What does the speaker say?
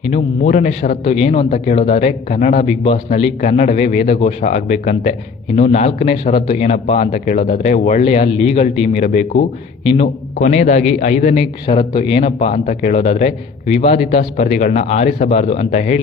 ಇನ್ನು ಮೂರನೇ ಷರತ್ತು ಏನು ಅಂತ ಕೇಳೋದಾದ್ರೆ, ಕನ್ನಡ ಬಿಗ್ ಬಾಸ್ನಲ್ಲಿ ಕನ್ನಡವೇ ವೇದಘೋಷ ಆಗಬೇಕಂತೆ. ಇನ್ನು ನಾಲ್ಕನೇ ಷರತ್ತು ಏನಪ್ಪಾ ಅಂತ ಕೇಳೋದಾದ್ರೆ, ಒಳ್ಳೆಯ ಲೀಗಲ್ ಟೀಮ್ ಇರಬೇಕು. ಇನ್ನು ಕೊನೆಯದಾಗಿ ಐದನೇ ಷರತ್ತು ಏನಪ್ಪಾ ಅಂತ ಕೇಳೋದಾದ್ರೆ, ವಿವಾದಿತ ಸ್ಪರ್ಧಿಗಳನ್ನ ಆರಿಸಬಾರದು ಅಂತ ಹೇಳಿ.